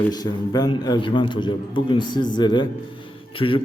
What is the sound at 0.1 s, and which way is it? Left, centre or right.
A man's voice, centre.